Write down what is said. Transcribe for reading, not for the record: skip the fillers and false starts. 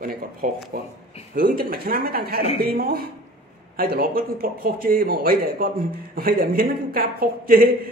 គាត់ផុសគាត់រឿងចិត្តមួយឆ្នាំឯងតាំងខែ12មកហើយត្រឡប់គាត់គឺគាត់ផុសជេរមកអ្វីដែលគាត់អ្វីដែលមានគឺការផុសជេរ។